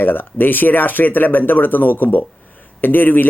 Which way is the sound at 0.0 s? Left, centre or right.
Left.